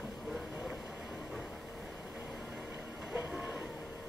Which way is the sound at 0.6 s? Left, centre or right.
Centre.